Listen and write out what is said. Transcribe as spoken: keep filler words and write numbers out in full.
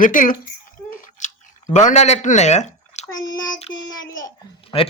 నిఖిల్, బోండాలు ఎట్టున్నాయా?